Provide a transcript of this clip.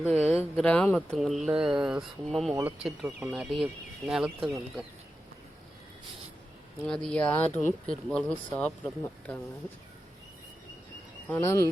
வந்து கிராமத்துங்களில் சும்மா முளைச்சிட்ருக்கும் நிறைய நிலத்துங்கள்ல. அது யாரும் பெரும்பாலும் சாப்பிட மாட்டாங்க. ஆனால்.